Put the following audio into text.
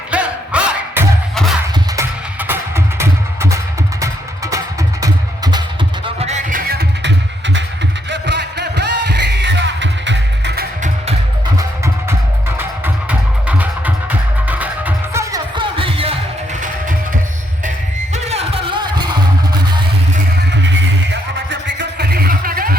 Left, right, left, right. Betul pakai iya. Left, right, left, right. Saya iya. Pindah lagi.